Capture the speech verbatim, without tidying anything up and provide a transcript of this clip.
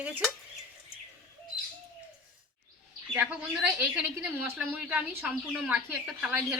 গেছে। দেখো বন্ধুরা, এইখানে কিন্তু মশলা মুড়িটা আমি সম্পূর্ণ মাখিয়ে একটা থালায় ঢেলে।